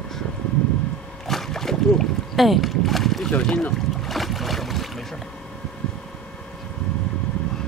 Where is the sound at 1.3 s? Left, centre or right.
Centre.